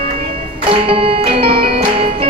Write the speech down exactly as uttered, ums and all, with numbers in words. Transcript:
(no speech)